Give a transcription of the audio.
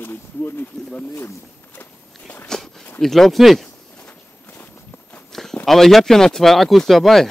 Die Tour nicht überleben. Ich glaub's nicht. Aber ich habe ja noch zwei Akkus dabei.